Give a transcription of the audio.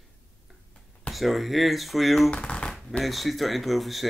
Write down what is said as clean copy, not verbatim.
So here's for you my sitar improvisation.